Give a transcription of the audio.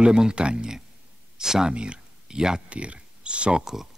Le montagne, Samir, Yattir, Soco,